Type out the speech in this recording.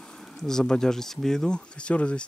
Забодяжить себе еду, костер развести.